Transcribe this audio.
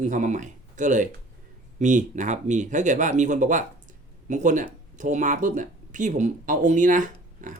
พิ่งเข้ามาใหม่ ก็เลย มีนะครับมีถ้าเกิดว่ามีคนบอกว่า บางคนเนี่ยโทรมาปุ๊บเนี่ยพี่ผมเอาองค์นี้นะ